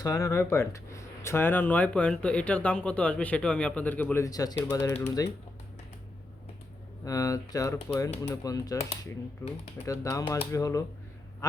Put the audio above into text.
6 আনা 9 পয়েন্ট, 6 আনা 9 পয়েন্ট। তো এটার দাম কত আসবে সেটাও আমি আপনাদেরকে বলে দিচ্ছি আজকের বাজারের অনুযায়ী। 4.49 ইন্টু এটার দাম আসবে হলো।